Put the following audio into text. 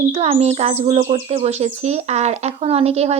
কিন্তু আমি এই কাজগুলো করতে বসেছি। আর এখন অনেকেই হয়তো